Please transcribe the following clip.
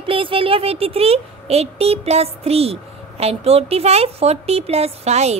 Place value of 83, 80 plus 3 and 45, 40 plus 5.